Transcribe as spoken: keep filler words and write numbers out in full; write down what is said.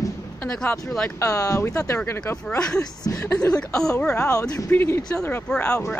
And the cops were like, uh, we thought they were gonna go for us. And they're like, oh, we're out. They're beating each other up. We're out, we're